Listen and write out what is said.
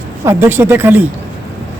अध्यक्षतेखाली.